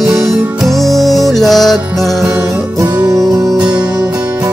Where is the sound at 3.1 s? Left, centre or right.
Right.